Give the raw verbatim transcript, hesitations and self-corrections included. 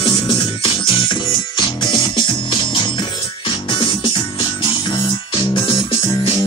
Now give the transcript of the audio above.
(no speech)